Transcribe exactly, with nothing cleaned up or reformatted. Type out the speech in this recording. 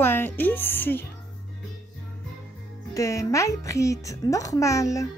Ici des mailles brides normales.